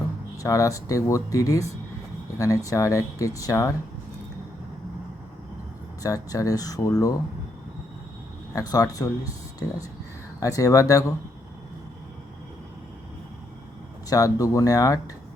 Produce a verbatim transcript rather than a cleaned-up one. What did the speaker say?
চার আষ্টে বত্রিশ, এখানে চার এককে চার, চার চারে ষোলো, একশো আটচল্লিশ, ঠিক আছে। আচ্ছা, এবার দেখো চার দুগুণে আট।